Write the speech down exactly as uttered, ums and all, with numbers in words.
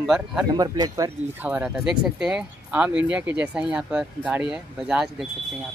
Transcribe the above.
Number हर number plate पर लिखा हुआ रहता है। देख सकते हैं आम इंडिया के जैसा ही यहाँ पर गाड़ी है, बजाज देख सकते हैं यहाँ।